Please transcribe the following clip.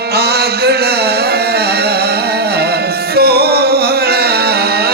आगळा सोहळा.